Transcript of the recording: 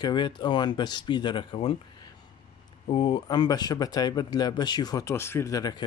کەوێت ئەوان بە سپی دەرەکەون و ئەم بەشە بە تایبەت لە بەشی فۆتۆسفیر دەرەکەوێت.